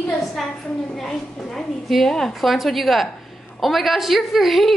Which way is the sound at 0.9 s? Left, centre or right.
Centre.